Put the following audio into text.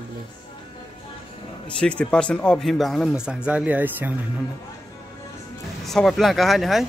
60% off himba ang le mwchang jak liya hai siyang no. Sobai plang ka haini hai.